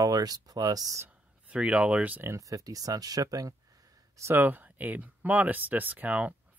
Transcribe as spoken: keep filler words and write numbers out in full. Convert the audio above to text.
Plus three dollars and fifty cents shipping. So a modest discount.